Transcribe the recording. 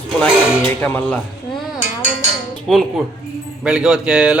Spoon ಹಾಕಿದ್ದೀನಿ item ಅಲ್ಲ. Spoon ಬೆಳಗ್ಗೆ ಹೊತ್ತಿಗೆ ಎಲ್ಲ.